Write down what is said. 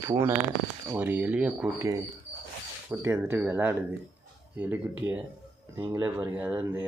பூனை ஒரு எலியை கூட்டி கூட்டி வந்துட்டு விளாடுது. எலிக்குட்டியை நீங்களே பாருங்கள். அதாவது இந்த.